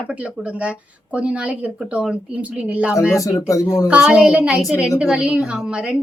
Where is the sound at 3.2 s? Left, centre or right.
Left.